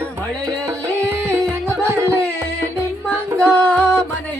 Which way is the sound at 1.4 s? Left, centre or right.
Right.